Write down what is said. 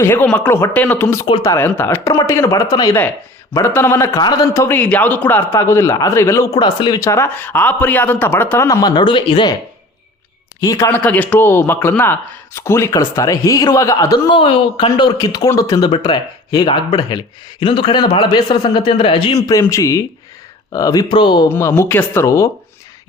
ಹೇಗೋ ಮಕ್ಕಳು ಹೊಟ್ಟೆಯನ್ನು ತುಂಬಿಸ್ಕೊಳ್ತಾರೆ ಅಂತ. ಅಷ್ಟರ ಮಟ್ಟಿಗಿನ ಬಡತನ ಇದೆ. ಬಡತನವನ್ನು ಕಾಣದಂಥವ್ರಿಗೆ ಇದ್ಯಾವುದು ಕೂಡ ಅರ್ಥ ಆಗೋದಿಲ್ಲ. ಆದರೆ ಇವೆಲ್ಲವೂ ಕೂಡ ಅಸಲಿ ವಿಚಾರ. ಆ ಪರಿಯಾದಂಥ ಬಡತನ ನಮ್ಮ ನಡುವೆ ಇದೆ. ಈ ಕಾರಣಕ್ಕಾಗಿ ಎಷ್ಟೋ ಮಕ್ಕಳನ್ನ ಸ್ಕೂಲಿಗೆ ಕಳಿಸ್ತಾರೆ. ಹೀಗಿರುವಾಗ ಅದನ್ನು ಕಂಡವ್ರು ಕಿತ್ಕೊಂಡು ತಿಂದು ಬಿಟ್ರೆ ಹೇಗಾಗ್ಬಿಡ ಹೇಳಿ. ಇನ್ನೊಂದು ಕಡೆಯಿಂದ ಬಹಳ ಬೇಸರ ಸಂಗತಿ ಅಂದರೆ, ಅಜೀಂ ಪ್ರೇಮ್ಜಿ, ವಿಪ್ರೋ ಮುಖ್ಯಸ್ಥರು.